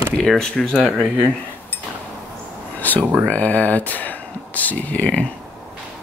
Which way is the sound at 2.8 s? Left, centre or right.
Left.